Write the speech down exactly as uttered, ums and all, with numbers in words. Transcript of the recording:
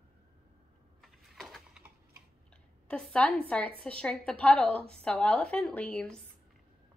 The sun starts to shrink the puddle, so Elephant leaves.